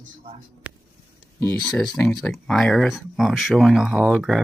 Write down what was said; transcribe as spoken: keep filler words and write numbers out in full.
He says things like "My Earth" while showing a holographic.